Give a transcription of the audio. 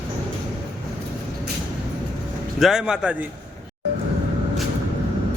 જય માતાજી.